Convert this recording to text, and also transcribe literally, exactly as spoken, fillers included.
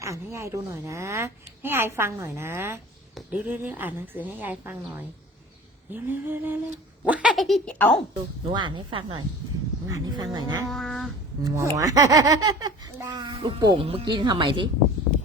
อ่านให้ยายดูหน่อยนะ ให้ยายฟังหน่อยนะเร็วเร็วเร็วอ่านหนังสือให้ยายฟังหน่อย เร็วเร็วเร็วเร็วเร็วว้ายเอาหนูอ่านให้ฟังหน่อยหนูอ่านให้ฟังหน่อยนะ งัววะ ลูกโป่งเมื่อกี้ทำใหม่สิ